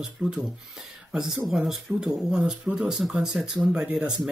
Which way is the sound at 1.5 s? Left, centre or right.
Centre.